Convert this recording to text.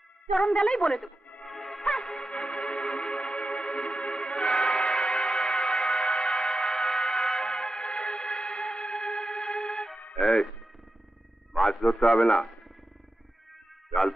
চরণ বেলায় বলে দেবো। এই মাছ ধরতে হবে না, জাল।